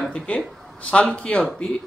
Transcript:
থেকে সালকিয়া অব্দি।